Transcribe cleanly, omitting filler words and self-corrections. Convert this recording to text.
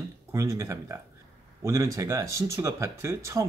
공인중개사입니다. 오늘은 제가 신축 아파트 처음